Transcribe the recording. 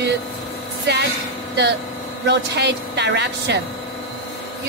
Set the rotate direction.